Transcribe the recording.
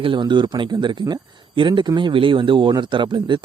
வந்து விற்பனைக்கு வந்திருக்குங்க. இரண்டுக்குமே விலை வந்து ஓனர் தரப்புலேருந்து.